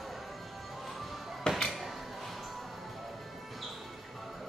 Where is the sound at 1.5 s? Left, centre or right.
Centre.